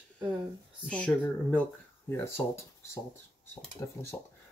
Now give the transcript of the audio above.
Salt. Sugar, milk, yeah, salt, salt, salt, definitely salt.